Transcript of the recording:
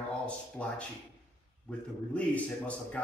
All splotchy. With the release, it must have got.